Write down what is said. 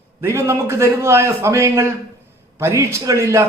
ദൈവം നമുക്ക് തരുന്നതായ സമയങ്ങൾ പരീക്ഷകളില്ലാത്ത.